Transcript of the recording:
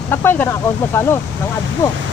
Nag-file ka ng account mo sa ano, ng ads mo.